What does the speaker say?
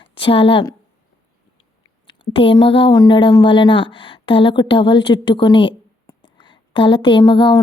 చాలా తేమగా ఉండడం వలన తలకు టవల్ చుట్టుకొని తల తేమగా.